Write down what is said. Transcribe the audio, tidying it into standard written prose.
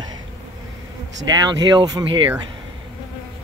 It's downhill from here.